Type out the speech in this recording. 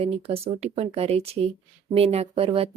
કસોટી પણ કરે છે. મૈનાક પર્વત.